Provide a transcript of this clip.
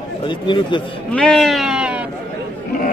هذه 32.